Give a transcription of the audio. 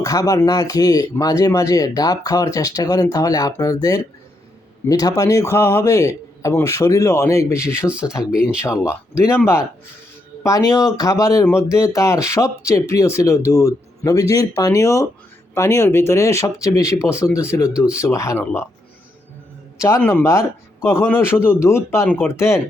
খাবার না খেয়ে মাঝে মাঝে ডাব খাওয়ার চেষ্টা করেন, তাহলে আপনাদের মিঠা পানি খাওয়া হবে এবং শরীরও অনেক বেশি সুস্থ থাকবে ইনশাআল্লাহ। 2 নাম্বার, পানীয় খাবারের মধ্যে তার সবচেয়ে প্রিয় ছিল দুধ। নবীজির পানীয়র ভিতরে সবচেয়ে বেশি পছন্দ ছিল দুধ, সুবহানাল্লাহ। 4 নাম্বার, কখনো শুধু দুধ পান করতেন।